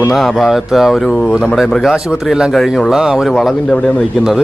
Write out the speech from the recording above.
ആ ഭാഗത്ത് ആ ഒരു നമ്മുടെ മൃഗാശുപത്രി എല്ലാം കഴിഞ്ഞുള്ള ആ ഒരു വളവിന്റെ അവിടെയാണ് നിൽക്കുന്നത്.